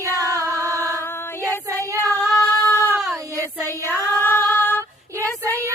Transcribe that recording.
యేసయ్యా, యేసయ్యా, యేసయ్యా.